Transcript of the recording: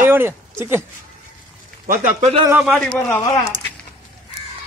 சிக்கு. பார்த்தா பெட்ரோல் மாட்டி போடுறா வாடா.